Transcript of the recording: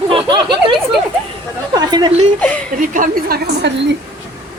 Finally रिकामी जागा भरली.